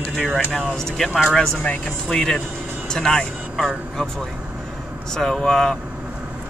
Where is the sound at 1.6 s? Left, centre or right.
Left.